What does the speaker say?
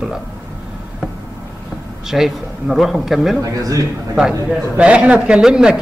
الأرض. شايف نروح ونكمله؟ إحنا جاهزين. طيب، فإحنا اتكلمنا.